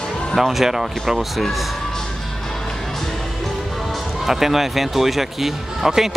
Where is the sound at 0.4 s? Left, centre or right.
Centre.